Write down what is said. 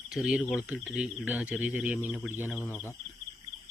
ചെറിയൊരു കുളത്തിലിട്ടിട്ട് ഇടുക, ചെറിയ ചെറിയ മീനെ പിടിക്കാനൊക്കെ നോക്കാം.